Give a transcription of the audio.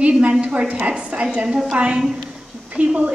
Read mentor text identifying people.